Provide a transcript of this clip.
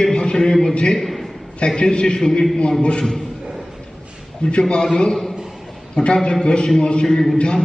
ভাষণের মধ্যে থাকছেন শ্রী সমীর কুমার বসু। পূজ্যপাদ মঠাধ্যক্ষ শ্রীমৎ শ্রী বুদ্ধান।